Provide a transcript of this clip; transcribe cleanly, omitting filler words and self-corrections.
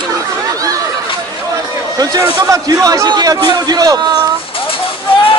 전체로 좀만 뒤로 가실게요. 뒤로, 뒤로.